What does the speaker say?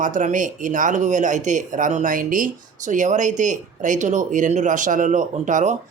మాత్రమే ఈ 4000 అయితే రానున్నాయండి. సో ఎవరైతే రైతులు ఈ రెండు రాష్ట్రాలలో ఉంటారో.